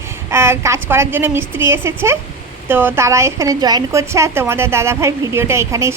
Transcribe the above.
কাজ করার জন্য মিস্ত্রি এসেছে, তো তারা এখানে জয়েন করছে। আর তোমাদের দাদাভাই ভিডিওটা এখানেই।